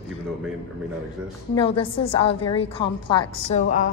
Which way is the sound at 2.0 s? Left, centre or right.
Centre.